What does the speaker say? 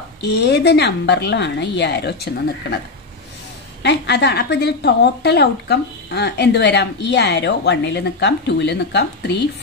ഏത് നമ്പറിലാണ് ഈ ആരോ ചെന്ന് നിൽക്കുന്നത്? അതാണ്. അപ്പോൾ ഇതിൽ ടോട്ടൽ ഔട്ട്കം എന്ത് വരാം? ഈ ആരോ 1-ൽ നിൽക്കാം, 2-ൽ നിൽക്കാം, 3,